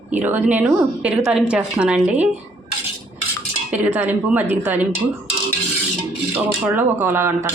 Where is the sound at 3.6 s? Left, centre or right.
Centre.